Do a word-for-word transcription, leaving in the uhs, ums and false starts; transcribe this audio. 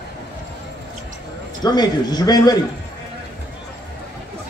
Drum majors, is your band ready?